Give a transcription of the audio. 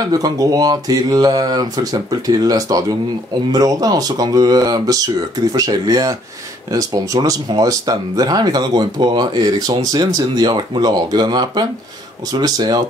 Du kan gå til for eksempel til stadionområdet, og så kan du besøke de forskjellige sponsorene som har stander her. Vi kan jo gå inn på Ericsson sin, siden de har vært med å lage denne appen. Og så vil vi se at